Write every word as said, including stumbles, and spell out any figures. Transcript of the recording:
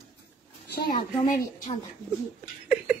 შენ აქ რომელია ჩანთა იცი?